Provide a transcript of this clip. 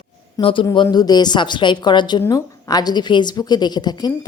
নতুন বন্ধুদের সাবস্ক্রাইব করার জন্য। আর যদি ফেসবুকে দেখে থাকেন।